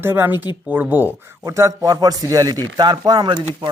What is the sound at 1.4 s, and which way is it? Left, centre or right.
A man's voice, right.